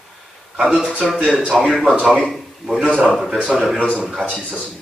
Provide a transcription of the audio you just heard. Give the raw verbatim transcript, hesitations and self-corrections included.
간도 특설 때 정일관, 정의 뭐 이런 사람들, 백선엽 이런 사람들 같이 있었습니다.